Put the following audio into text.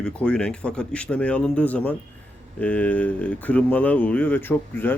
Koyu renk, fakat işlemeye alındığı zaman kırılmalara uğruyor ve çok güzel.